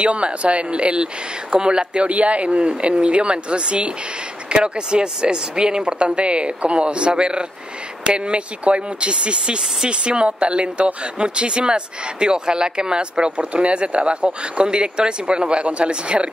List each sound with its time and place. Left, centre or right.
0.0 s speech: right